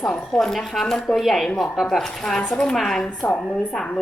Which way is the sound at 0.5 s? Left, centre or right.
Centre.